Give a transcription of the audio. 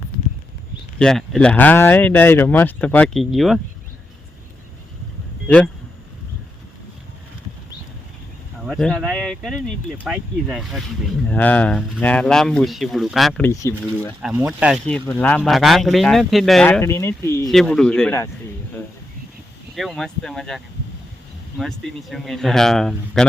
ક્યાં? એટલે હા, એ ડાયરો મસ્ત પાકી ગયો હો. જો. આ વરસાદ આયા કરે ને એટલે પાકી જાય હટ દે. હા, ને આ લાંબુ સીપડું, કાંકડી સીપડું આ. આ મોટા છે પણ લાંબા. આ કાંકડી નથી ડાયરો. કાકડી નથી. સીપડું છે. સીપડા છે. કેવું મસ્ત મજા, મસ્તીની સંગે. હા, ઘણા.